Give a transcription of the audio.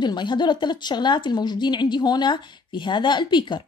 المي. هدول الثلاث شغلات الموجودين عندي هنا في هذا ال beaker.